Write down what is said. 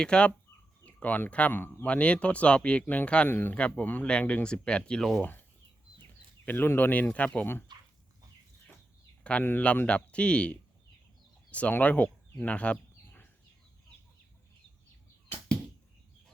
ครับ ก่อนค่ำวันนี้ทดสอบอีกหนึ่งขั้นครับผมแรงดึง 18 กิโล เป็นรุ่นโดนินครับผม คันลำดับที่ 206 นะครับ